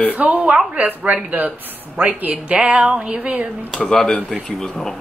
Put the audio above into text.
Two, I'm just ready to break it down, you feel me? Because I didn't think he was going to.